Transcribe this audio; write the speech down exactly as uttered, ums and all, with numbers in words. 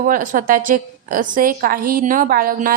स्वतःचे असे काही न बाळगणारे.